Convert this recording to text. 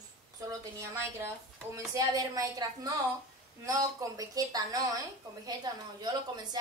Solo tenía Minecraft. Comencé a ver Minecraft, no, con Vegetta no, con Vegetta no. Yo lo comencé.